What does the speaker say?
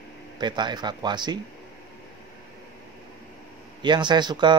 Peta evakuasi. Yang saya suka